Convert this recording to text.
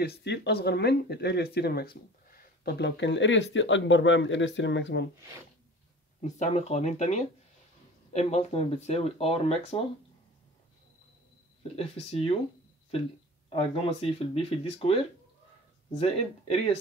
Steel أصغر من ال area steel ال maximum. طب لو كان ال area steel أكبر بقى من ال area steel ال maximum، نستعمل قوانين تانية. M ultimate بتساوي R maximum في ال Fcu على gamma c في ال B في ال d square زائد area.